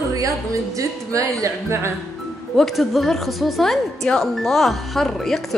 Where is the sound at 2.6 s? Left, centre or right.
Centre.